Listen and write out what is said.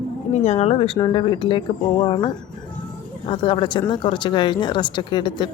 ഇനി ഞങ്ങൾ വിഷ്ണുവിന്റെ വീട്ടിലേക്ക് പോവുകയാണ്. അത് അവിടെ ചെന്ന് കുറച്ച് കഴിഞ്ഞ് റെസ്റ്റൊക്കെ എടുത്തിട്ട്.